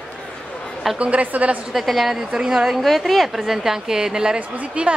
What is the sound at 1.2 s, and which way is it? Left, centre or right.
Speech, right.